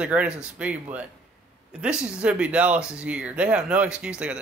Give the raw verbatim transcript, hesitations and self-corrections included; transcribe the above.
The greatest in speed, but this is to be Dallas's year. They have no excuse. They got the